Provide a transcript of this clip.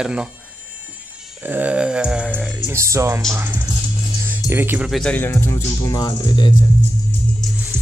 Insomma, i vecchi proprietari li hanno tenuti un po' male, vedete.